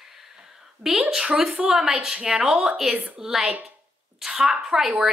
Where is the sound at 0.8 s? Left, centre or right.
Right.